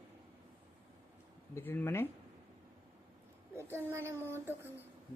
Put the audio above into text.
Between মানে? Between মানে মধ্যখানে।